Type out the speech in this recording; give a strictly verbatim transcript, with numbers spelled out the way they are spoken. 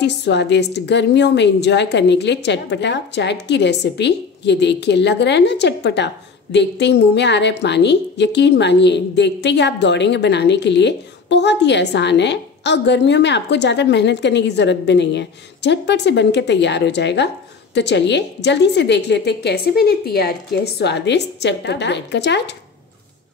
ही स्वादिष्ट गर्मियों में एंजॉय करने के लिए चटपटा चाट की रेसिपी। ये देखिए, लग रहा है ना चटपटा, देखते ही मुंह में आ रहा है पानी। यकीन मानिए देखते ही आप दौड़ेंगे बनाने के लिए। बहुत ही आसान है और गर्मियों में आपको ज़्यादा मेहनत करने की ज़रूरत भी नहीं है, झटपट से बन के तैयार हो जाएगा। तो चलिए जल्दी से देख लेते हैं कैसे मैंने तैयार किया है स्वादिष्ट चटपटा ब्रेड का चाट।